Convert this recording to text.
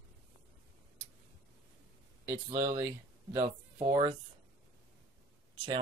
It's literally the fourth channel.